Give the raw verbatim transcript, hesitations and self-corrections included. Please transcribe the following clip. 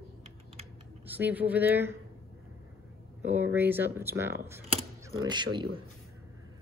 Sleeve over there, it will raise up its mouth. So I'm gonna show you.